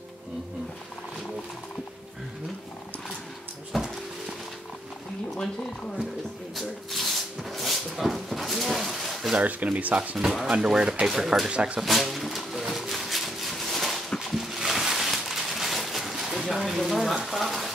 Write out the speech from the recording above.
Mm-hmm. You get one too, Carter. It's Yeah. Is ours going to be socks and underwear to pay for Carter's saxophone? You got any new laptop?